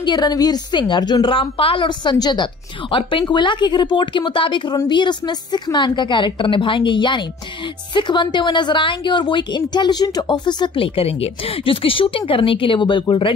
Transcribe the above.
रणवीर सिंह, अर्जुन रामपाल और संजय दत्त। और पिंकविला की एक रिपोर्ट के मुताबिक रणवीर इसमें सिख मैन का कैरेक्टर निभाएंगे, यानी सिख बनते हुए नजर आएंगे और वो एक intelligent officer play करेंगे, जिसकी शूटिंग करने के लिए वो बिल्कुल रेडी।